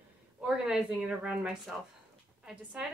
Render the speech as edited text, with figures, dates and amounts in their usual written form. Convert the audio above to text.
Organizing it around myself. I decided